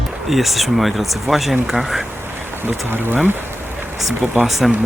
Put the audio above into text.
I jesteśmy, moi drodzy, w Łazienkach. Dotarłem z Bobasem.